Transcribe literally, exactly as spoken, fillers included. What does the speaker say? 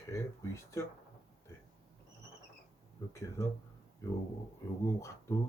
이렇게 보이시죠? 네. 이렇게 해서 요, 요거 각도.